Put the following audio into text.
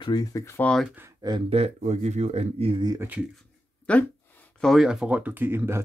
365, and that will give you an easy achieve. Okay, sorry, I forgot to key in the